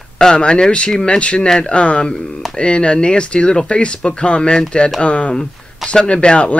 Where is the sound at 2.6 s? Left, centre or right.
Left.